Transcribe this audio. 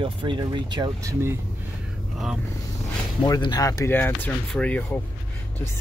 Feel free to reach out to me. More than happy to answer them for you. Hope to